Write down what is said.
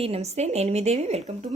నమస్తే, నేను మీ దేవి. Welcome to.